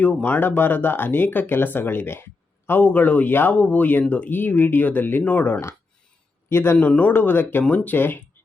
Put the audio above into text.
ಮಾಡಬಾರದ ಅನೇಕ ಕೆಲಸಗಳಿವೆ. ಅವುಗಳು ಯಾವುವು ಎಂದು ಈ ವಿಡಿಯೋದಲ್ಲಿ ನೋಡೋಣ. ಇದನ್ನು ನೋಡುವುದಕ್ಕೆ ಮುಂಚೆ.